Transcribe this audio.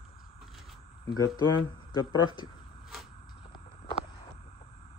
Готовим к отправке.